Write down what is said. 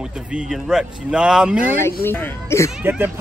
With the vegan reps, you know what I mean? Like me. Get them.